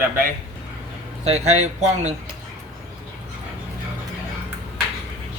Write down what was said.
แบบใด ใส่ไข่ฟองหนึ่ง